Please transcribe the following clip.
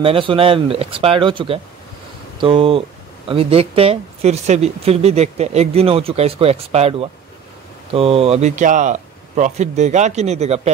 मैंने सुना है एक्सपायर्ड हो चुका है, तो अभी देखते हैं, फिर भी देखते हैं। एक दिन हो चुका है इसको एक्सपायर्ड हुआ, तो अभी क्या प्रॉफिट देगा कि नहीं देगा।